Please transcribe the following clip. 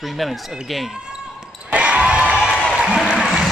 3 minutes of the game.